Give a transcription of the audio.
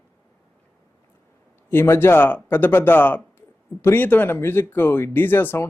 ఈ మధ్య పెద్ద పెద్ద విపరీతమైన music, DJ sound.